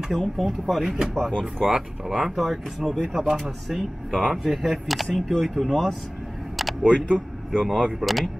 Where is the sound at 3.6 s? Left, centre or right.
Centre.